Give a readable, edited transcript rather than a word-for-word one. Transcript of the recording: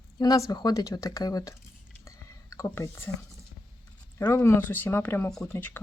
І у нас виходить отакий от копитце. Робимо з усіма прямокутничками.